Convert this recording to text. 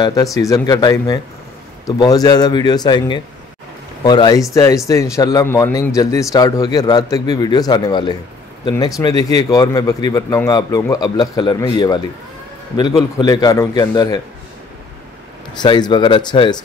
था, सीज़न का टाइम है तो बहुत ज़्यादा वीडियोस आएंगे और आहिस्ते आहिस्ते इंशाल्लाह मॉर्निंग जल्दी स्टार्ट होकर रात तक भी वीडियोस आने वाले हैं। तो नेक्स्ट में देखिए एक और मैं बकरी बतलाऊंगा आप लोगों को, अबलग कलर में, ये वाली बिल्कुल खुले कानों के अंदर है, साइज़ वगैरह अच्छा है इसका।